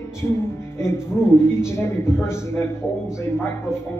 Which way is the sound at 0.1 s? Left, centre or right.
Left.